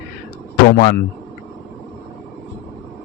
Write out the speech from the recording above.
প্রমাণ।